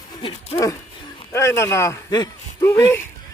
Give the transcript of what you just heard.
এই না না, তুমি।